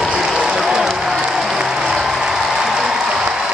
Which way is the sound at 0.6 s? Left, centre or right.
Centre.